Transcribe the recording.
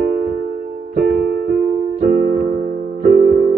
(no speech)